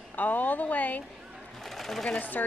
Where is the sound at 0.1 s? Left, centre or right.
Left.